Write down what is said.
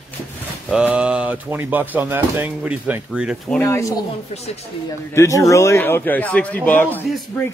20 bucks on that thing. What do you think, Rita? 20? No, I sold one for 60 the other day. Did you really? Okay, 60 bucks. Disc brake.